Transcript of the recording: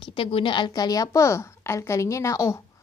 Kita guna alkali apa? Alkalinya NaOH.